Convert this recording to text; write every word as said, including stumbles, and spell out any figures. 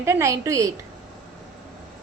అంటే nine to eight.